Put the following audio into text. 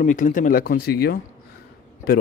Mi cliente me la consiguió, pero